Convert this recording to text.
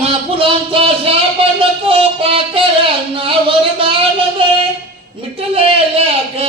फुलांचा शाप नको, पाकळ्यांना वरदान दे, मिटलेल्या.